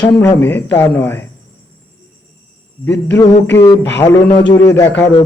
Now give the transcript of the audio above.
সম্ভ্রমে তা নয়। বিদ্রোহকে ভালো নজরে দেখার।